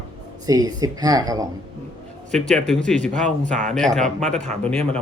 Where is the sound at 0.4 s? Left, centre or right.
Centre.